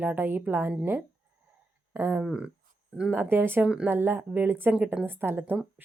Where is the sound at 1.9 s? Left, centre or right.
Right.